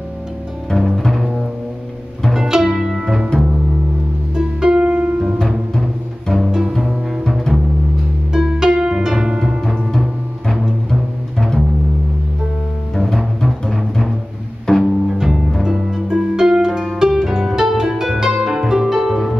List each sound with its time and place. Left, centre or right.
0.7 s music: centre
2.3 s music: centre
2.9 s music: centre
4.4 s music: right
7.2 s music: centre
8.3 s harp: centre
10.9 s music: centre
13.1 s music: centre
15.6 s harp: centre
17.0 s music: centre
17.6 s harp: centre